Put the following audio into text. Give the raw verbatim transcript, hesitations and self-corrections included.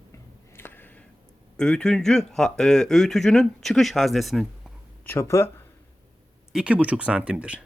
Öğütücü, öğütücünün çıkış haznesinin çapı iki buçuk santimdir.